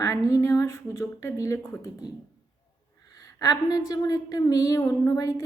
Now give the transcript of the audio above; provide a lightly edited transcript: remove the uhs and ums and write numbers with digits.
মানিয়ে নেওয়ার সুযোগটা দিলে ক্ষতি কী? আপনার যেমন একটা মেয়ে অন্য বাড়িতে।